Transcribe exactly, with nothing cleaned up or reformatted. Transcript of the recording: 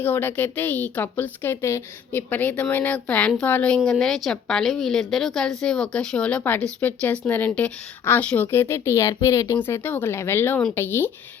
గౌడకైతే ఈ కపుల్స్కి అయితే విపరీతమైన ఫ్యాన్ ఫాలోయింగ్ ఉందనే చెప్పాలి. వీళ్ళిద్దరూ కలిసి ఒక షోలో పార్టిసిపేట్ చేస్తున్నారంటే ఆ షోకి అయితే టీఆర్పీ రేటింగ్స్ అయితే ఒక లెవెల్లో ఉంటాయి.